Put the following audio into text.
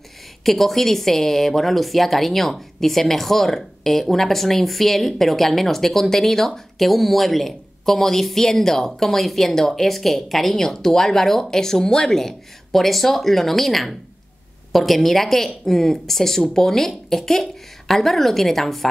Que cogí y dice: "Bueno, Lucía, cariño", dice, "mejor una persona infiel, pero que al menos dé contenido, que un mueble". Como diciendo, es que, cariño, tu Álvaro es un mueble, por eso lo nominan. Porque mira que se supone, es que Álvaro lo tiene tan fácil.